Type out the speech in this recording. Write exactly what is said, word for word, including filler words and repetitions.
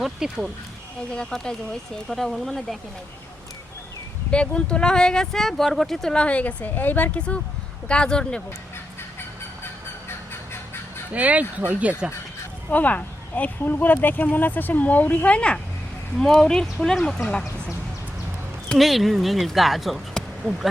ভর্তি ফুল। এই জায়গা কটায় যে হয়েছে, এই কটা হনুমানে দেখে নাই। বেগুন তোলা হয়ে গেছে, বরবটি তোলা হয়ে গেছে, এইবার কিছু গাজর নেব। এই হয়ে যা। ও মা, এই ফুলগুলো দেখে মনে হচ্ছে সে মৌরি হয় না, মৌরির ফুলের মতন লাগতেছে। নীল নীল গাজর।